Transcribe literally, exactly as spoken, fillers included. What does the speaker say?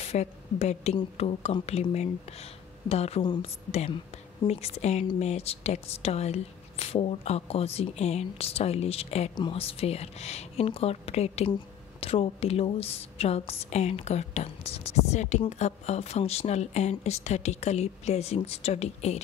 Perfect bedding to complement the room's theme. Mix and match textile for a cozy and stylish atmosphere, incorporating throw pillows, rugs and curtains. Setting up a functional and aesthetically pleasing study area.